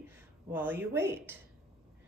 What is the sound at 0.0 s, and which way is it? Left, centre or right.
Speech, centre.